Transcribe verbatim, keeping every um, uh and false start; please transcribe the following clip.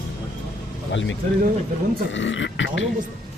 Valmiki. Sir, ಇದು ಒಂದು sir ಕಾನೂನು.